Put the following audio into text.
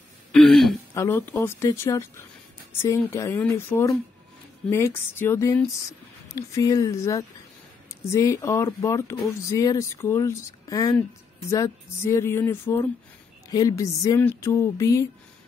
A lot of teachers think a uniform makes students feel that they are part of their schools and that their uniform helps them to be.